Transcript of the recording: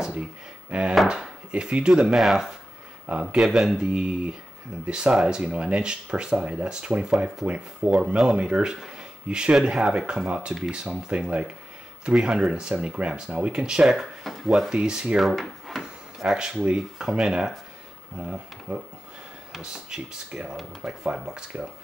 And if you do the math, given the size, you know, an inch per side, that's 25.4 millimeters, you should have it come out to be something like 370 grams. Now we can check what these here actually come in at. Oh, this cheap scale, like $5 scale.